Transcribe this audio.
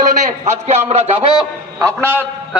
আজকে আমরা যাব। আপনার।